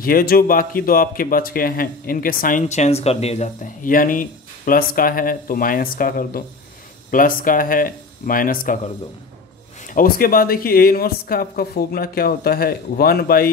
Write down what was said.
ये जो बाकी दो आपके बच गए हैं इनके साइन चेंज कर दिए जाते हैं, यानी प्लस का है तो माइनस का कर दो, प्लस का है माइनस का कर दो। और उसके बाद देखिए ए इनवर्स का आपका फॉर्मूला क्या होता है, 1 बाई।